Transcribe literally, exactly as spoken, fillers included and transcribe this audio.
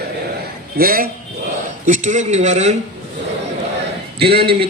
व कुष्ठरोग निवारण दिनानिमित्त.